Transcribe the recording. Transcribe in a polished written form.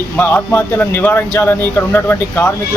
ఆత్మహత్యలను నివారించాలని ఇక్కడ ఉన్నటువంటి కార్మికుల.